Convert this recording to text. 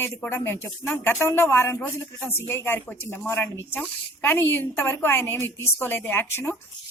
కూడా మేము చెప్తున్నాం. గతంలో వారం రోజుల క్రితం సిఐ గారికి వచ్చి మెమోరాండం ఇచ్చాం, కానీ ఇంతవరకు ఆయన ఏమీ తీసుకోలేదు యాక్షన్.